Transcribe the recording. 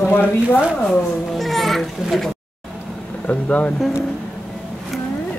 Arriba o That's done.